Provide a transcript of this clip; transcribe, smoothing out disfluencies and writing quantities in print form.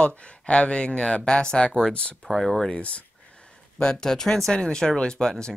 Having bassackwards priorities. But transcending the shutter release button is